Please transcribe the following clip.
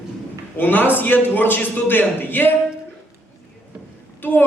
У нас є творчі студенти. Є? То.